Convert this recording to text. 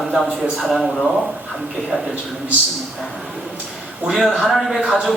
아름다운 주의 사랑으로 함께 해야 될 줄로 믿습니다. 우리는 하나님의 가족.